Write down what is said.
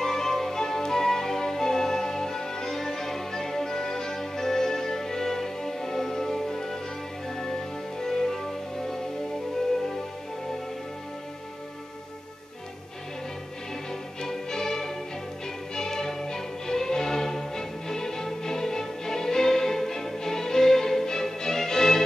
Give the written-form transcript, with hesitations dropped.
(no speech)